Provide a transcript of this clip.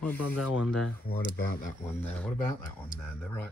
What about that one there? What about that one there? What about that one there? They're right.